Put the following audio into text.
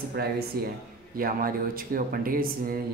Privacy है ये हमारी हो चुकी है ओपन, ठीक है। इसलिए।